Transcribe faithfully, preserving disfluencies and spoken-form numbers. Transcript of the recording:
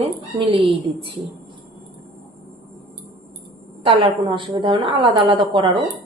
মিলিয়েই দিচ্ছি, তাহলে আর কোনো অসুবিধা হবে না, আলাদা আলাদা করারও।